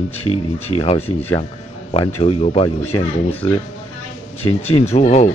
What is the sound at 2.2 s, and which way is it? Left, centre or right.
Speech, left.